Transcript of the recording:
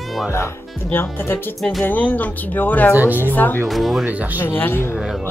Voilà. C'est bien. T'as ta petite mezzanine, ton petit bureau là-haut, c'est ça? Mon bureau, les archives. Génial.